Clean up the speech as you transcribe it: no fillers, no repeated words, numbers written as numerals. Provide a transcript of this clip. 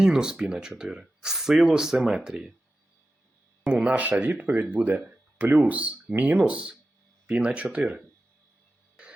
Мінус пі на 4 в силу симетрії. Тому наша відповідь буде плюс-мінус пі на 4.